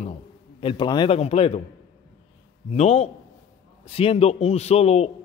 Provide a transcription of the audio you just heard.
El planeta completo. No siendo un solo.